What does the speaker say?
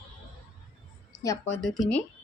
या पद्धतीने.